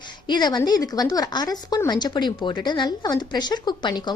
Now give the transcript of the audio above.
இதை வந்து இதுக்கு வந்து ஒரு அரை ஸ்பூன் மஞ்சள் பொடியும் போட்டுட்டு நல்லா வந்து ப்ரெஷர் குக் பண்ணிக்கோங்க.